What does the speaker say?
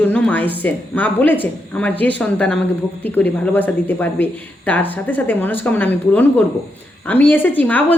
জন্য মা এসছেন। মা বলেছেন, আমার যে সন্তান আমাকে ভক্তি করে ভালোবাসা দিতে পারবে, তার সাথে সাথে মনস্কামনা আমি পূরণ করব। আমি এসেছি, মা।